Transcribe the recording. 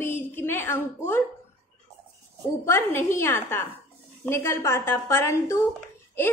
बीज में अंकुर ऊपर नहीं आता, निकल पाता, परंतु।